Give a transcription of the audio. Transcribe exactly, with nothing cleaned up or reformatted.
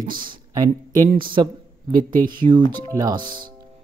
And ends up with a huge loss.